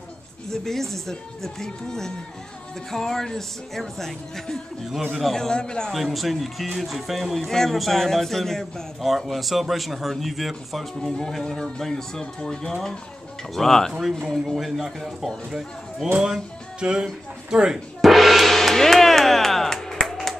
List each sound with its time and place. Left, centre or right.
0.5 s speech: centre
5.9 s speech: centre
16.8 s speech: centre
18.0 s gong: centre